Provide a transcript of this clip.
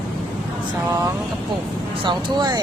สองกระปุกสองถ้วย